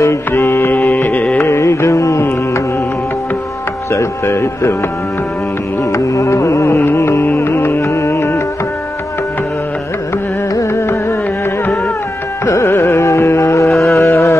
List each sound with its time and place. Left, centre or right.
0.3 s music: left
1.4 s music: left
3.9 s speech: left
5.9 s carnatic music: left
7.2 s music: left
12.6 s carnatic music: left
13.9 s a sound: left